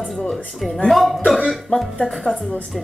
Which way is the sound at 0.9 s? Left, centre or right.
Centre.